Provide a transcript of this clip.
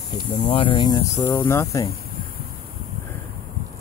They've been watering this little nothing.